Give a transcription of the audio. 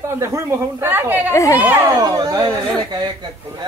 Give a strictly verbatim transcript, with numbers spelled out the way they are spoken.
Donde fuimos un rato. No, dale, dale, que.